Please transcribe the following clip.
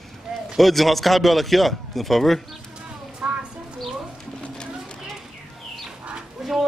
Ô, desenrosca a rabiola aqui, ó, por favor.